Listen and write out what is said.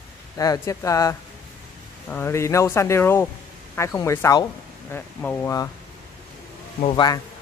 Đây là chiếc Renault Sandero 2016. Đấy, màu vàng.